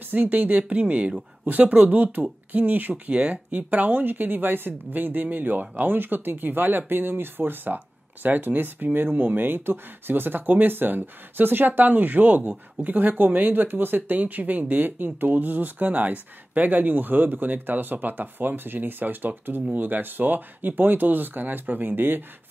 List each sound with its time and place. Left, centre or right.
0.0 s speech: right